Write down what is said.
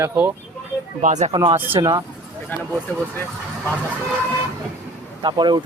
দেখো বাস এখনো আসছে না, এখানে বসে বসে বাস আসছে, তারপরে।